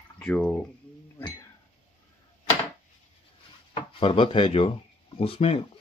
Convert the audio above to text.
जो पर्वत है जो उसमें।